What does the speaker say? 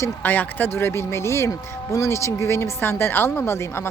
Ayakta durabilmeliyim. Bunun için güvenimi senden almamalıyım ama.